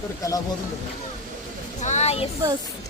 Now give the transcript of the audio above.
ഒരു കലാബോധം. ആ, യെസ്.